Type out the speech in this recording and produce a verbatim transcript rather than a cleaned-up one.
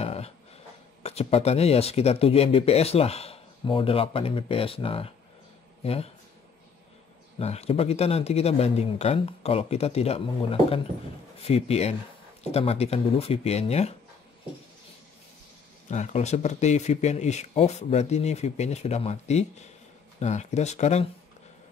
Kecepatannya ya sekitar tujuh Mbps lah, mau delapan Mbps. Nah, ya. Nah, coba kita nanti kita bandingkan kalau kita tidak menggunakan V P N. Kita matikan dulu V P N-nya. Nah, kalau seperti V P N is off, berarti ini V P N-nya sudah mati. Nah, kita sekarang